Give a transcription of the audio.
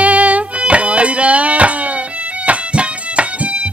भाई रे।